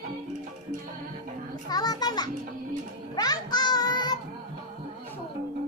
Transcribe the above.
Pesawat tembak. Berangkat.